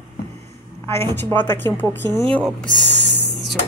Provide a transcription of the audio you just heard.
Aí a gente bota aqui um pouquinho. Ops, deixa eu